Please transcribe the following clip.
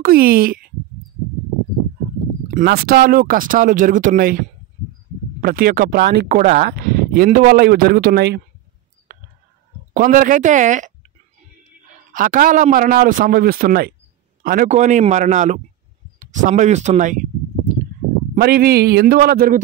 ఈ నష్టాలు కష్టాలు జరుగుతున్నాయి? ప్రతి ఒక్క ప్రాణికి కూడా ఎందువల్ల ఇవి జరుగుతున్నాయి? కొందరికైతే అకాల మరణాలు సంభవిస్తున్నాయి, అనుకోని మరణాలు సంభవిస్తున్నాయి. మరి ఇది ఎందువల్ల జరుగుతుంది?